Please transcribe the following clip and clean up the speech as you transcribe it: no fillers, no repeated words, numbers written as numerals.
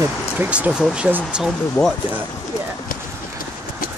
Pick stuff up. She hasn't told me what yet. Yeah.